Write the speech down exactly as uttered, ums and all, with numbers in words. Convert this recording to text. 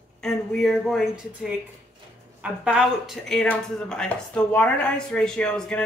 And we are going to take about eight ounces of ice. The water to ice ratio is gonna